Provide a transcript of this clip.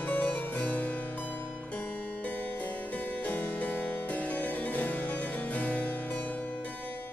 (no speech)